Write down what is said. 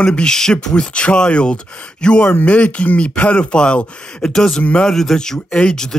To be shipped with child. You are making me pedophile. It doesn't matter that you age the